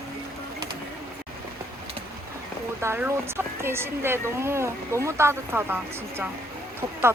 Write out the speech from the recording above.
오, 난로 참 계신데 너무 너무 따뜻하다, 진짜. 덥다.